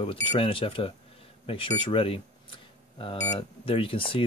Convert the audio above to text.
But with the Taranis, you have to make sure it's ready. There you can see